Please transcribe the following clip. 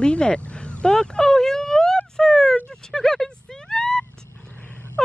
Leave it. Look. Oh, he loves her. Did you guys see that?